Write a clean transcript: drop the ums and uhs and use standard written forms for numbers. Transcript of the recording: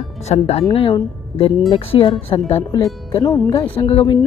100 ngayon, then next year, 100 ulit. Ganun guys, ang gagawin.